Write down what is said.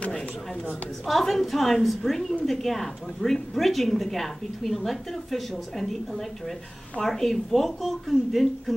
I love this. Oftentimes, bringing the gap or bridging the gap between elected officials and the electorate are a vocal.